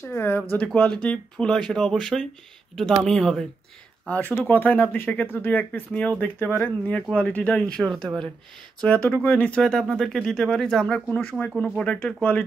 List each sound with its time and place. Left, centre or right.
0.0 s speech: left
0.7 s speech: centre
4.0 s speech: centre
6.4 s speech: left
7.0 s speech: centre
11.5 s speech: centre
11.8 s speech: centre